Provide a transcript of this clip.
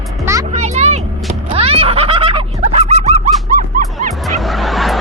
ตัดให้เลยเอ้ย